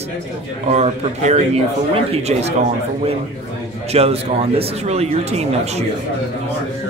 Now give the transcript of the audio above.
Are preparing you for when PJ's gone, for when Joe's gone. This is really your team next year.